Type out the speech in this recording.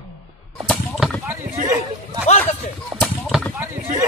मार कसके।